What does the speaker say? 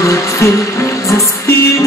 Дверь за спиной.